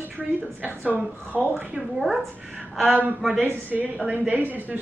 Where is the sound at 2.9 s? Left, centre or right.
Right.